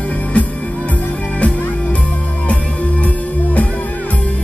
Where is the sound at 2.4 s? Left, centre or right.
Left.